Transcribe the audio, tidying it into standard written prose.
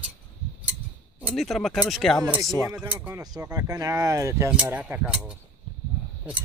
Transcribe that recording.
ونيت راه ما كانوش كيعمروا السواق. ما كانوا السوق، راه كان عاد تماره تاع كروس.